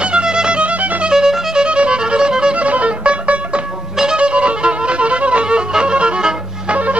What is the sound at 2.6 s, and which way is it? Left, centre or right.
Music, right.